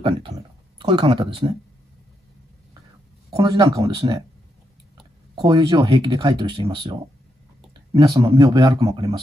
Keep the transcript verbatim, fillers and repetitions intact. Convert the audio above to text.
かに止める。こういう考え方ですね。この字なんかもですね、こういう字を平気で書いてる人いますよ。皆様見覚えあるかもわかりません。